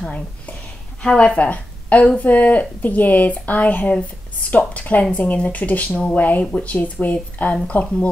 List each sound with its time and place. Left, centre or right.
1.0 s speech: centre